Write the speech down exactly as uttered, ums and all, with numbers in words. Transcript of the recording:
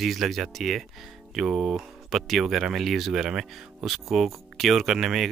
Disease लग जाती है जो पत्ती वगैरह में, लीव्स वगैरह में, उसको क्योर करने में।